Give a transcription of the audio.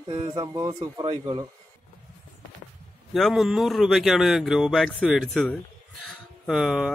സംഭവം സൂപ്പർ ആയിക്കോളും. ഞാൻ 300 രൂപയ്ക്കാണ് ഗ്രോ ബാഗ്സ് മേടിച്ചത്.